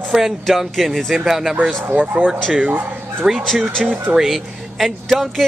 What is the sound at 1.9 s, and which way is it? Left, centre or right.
Speech, right.